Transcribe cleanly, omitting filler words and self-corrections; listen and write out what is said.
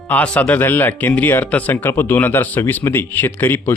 आज सादर झालेला केंद्रीय अर्थसंकल्प 2026मध्ये शेतकरी,